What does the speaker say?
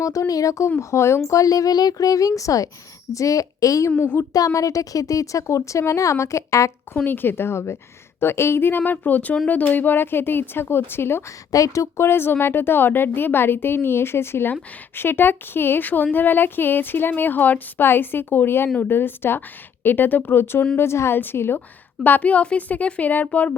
মতন এরকম ভয়ঙ্কর লেভেলের ক্রেভিংস হয় যে এই মুহূর্তে আমার এটা খেতে ইচ্ছা করছে, মানে আমাকে এক্ষুনি খেতে হবে। তো এই দিন আমার প্রচণ্ড দই বড়া খেতে ইচ্ছা করছিল, তাই টুক করে জোম্যাটোতে অর্ডার দিয়ে বাড়িতেই নিয়ে এসেছিলাম। সেটা খেয়ে সন্ধেবেলা খেয়েছিলাম এই হট স্পাইসি কোরিয়ান নুডলসটা। এটা তো প্রচণ্ড ঝাল ছিল। বাপি অফিস থেকে ফেরার পর।